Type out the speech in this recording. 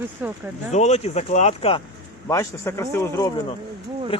В Высокая, да? золоті закладка. Бачите, все красиво зроблено. Боже.